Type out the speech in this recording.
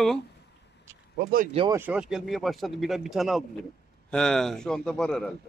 Mu? Vallahi yavaş yavaş gelmeye başladı. Bir tane aldım dedim. He. Şu anda var herhalde.